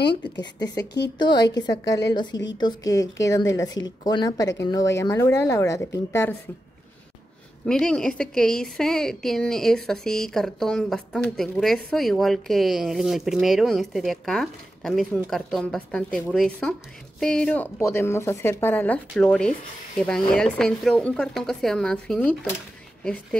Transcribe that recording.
Que esté sequito, hay que sacarle los hilitos que quedan de la silicona para que no vaya a malograr a la hora de pintarse. Miren, este que hice es así cartón bastante grueso, igual que en el primero, en este de acá, también es un cartón bastante grueso, pero podemos hacer para las flores que van a ir al centro un cartón que sea más finito. Este